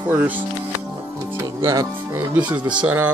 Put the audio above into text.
First, let me take that. This is the setup.